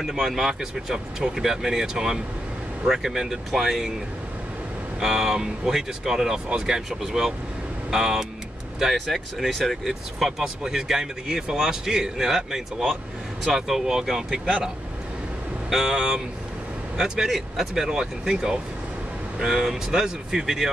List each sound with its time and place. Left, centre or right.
0.0 s a man's voice: centre
5.0 s a man's voice: centre
8.9 s a man's voice: centre
15.7 s a man's voice: centre